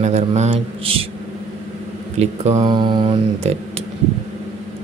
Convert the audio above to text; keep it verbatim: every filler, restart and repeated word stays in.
Another match. Click on that.